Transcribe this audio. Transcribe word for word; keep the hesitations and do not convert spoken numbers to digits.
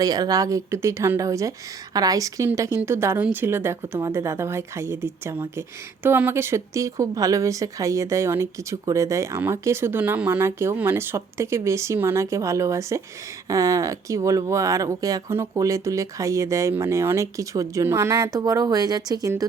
রাগ একটুতেই ঠান্ডা হয়ে যায়। আর আইসক্রিমটা কিন্তু দারুণ ছিল, দেখো তোমাদের দাদাভাই খাইয়ে দিচ্ছে আমাকে। তো আমাকে সত্যিই খুব ভালোবেসে খাইয়ে দেয়, অনেক কিছু করে দেয়। আমাকে শুধু না, মানাকেও, মানে সব থেকে বেশি মানাকে ভালোবাসে, কি বলবো। আর ওকে এখনও কোলে তুলে খাইয়ে দেয়, মানে অনেক কিছু ওর জন্য। মানা এত বড় হয়ে যাচ্ছে কিন্তু।